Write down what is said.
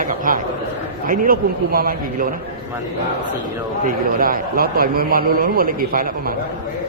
กับค่ายไฟต์นี้เราคุมมาประมาณกี่กิโลนะ มัน4 กิโล 4 กิโลได้ เราต่อยมวยมารวมๆทั้งหมดเลยกี่ไฟต์แล้วประมาณ